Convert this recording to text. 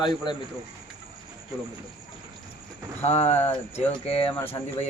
આવી પડે મિત્રો. બોલો મિત્રો. હા, જેવું કે અમારા શાંતિભાઈ.